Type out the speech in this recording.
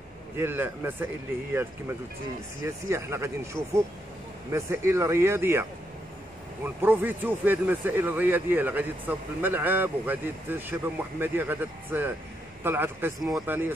ديال مسائل اللي هي كما قلتي سياسية، حنا غادي نشوفوا مسائل رياضية ون profiter في هذه المسائل الرياضية اللي غادي تصاب الملعب، وغادي الشباب المحمدية غادي طلعت القسم الوطني.